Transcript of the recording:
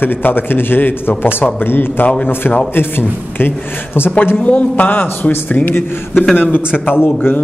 Ele está daquele jeito, então eu posso abrir e tal, e no final, e fim, ok? Então você pode montar a sua string dependendo do que você está logando.